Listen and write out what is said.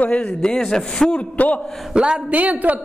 Residência, furtou lá dentro.